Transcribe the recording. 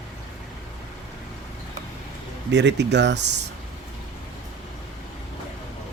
Very tigas.